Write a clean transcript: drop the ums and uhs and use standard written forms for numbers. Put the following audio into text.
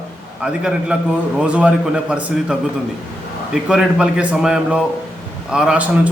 అధిక రేట్లకు రోజువారీ కొనే పరిస్థితి తగ్గుతుంది. ఎక్కువ రేటు పలికే సమయంలో ఆ రాష్ట్రం నుంచి.